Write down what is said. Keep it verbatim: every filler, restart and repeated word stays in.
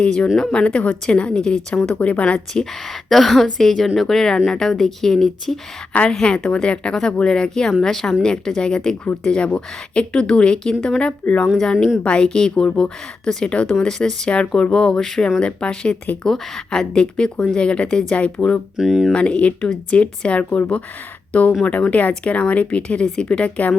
সেই জন্য বানাতে হচ্ছে না, নিজের ইচ্ছা মতো করে বানাচ্ছি। তো সেই জন্য করে রান্নাটাও দেখিয়ে নিচ্ছি। আর হ্যাঁ, তোমাদের একটা কথা বলে রাখি, আমরা সামনে একটা জায়গাতে ঘুরতে যাব, একটু দূরে, কিন্তু আমরা লং জার্নি বাইকেই করব। তো সেটাও তোমাদের সাথে শেয়ার করব, অবশ্যই আমাদের পাশে থেকো আর দেখবে কোন জায়গাটাতে যাই, পুরো মানে এ to Z share করব। তো মোটামুটি আজকের আমার এই পিঠের রেসিপিটা কেমন।